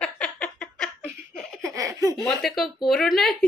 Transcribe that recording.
ମତେ କଣ କୋରୋନା।